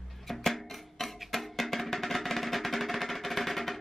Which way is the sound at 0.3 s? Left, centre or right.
Centre.